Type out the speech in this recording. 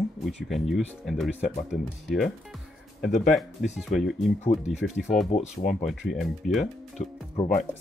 which you can use, and the reset button is here. At the back, this is where you input the 54 volts 1.3 ampere to provide